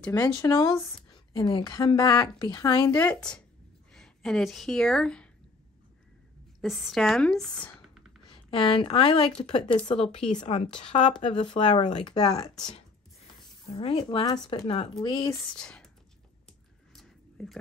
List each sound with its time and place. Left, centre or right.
0.0 s a woman's voice: centre
6.6 s speech: centre
8.3 s a woman's voice: left
15.5 s speech: centre
16.9 s a sound: centre